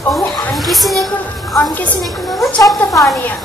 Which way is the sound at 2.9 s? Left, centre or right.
Centre.